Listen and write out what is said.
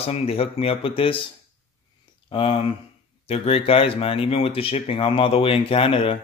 They hooked me up with this. They're great guys, man. Even with the shipping, I'm all the way in Canada.